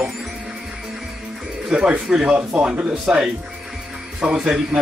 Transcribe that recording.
So they're both really hard to find, but let's say someone said you can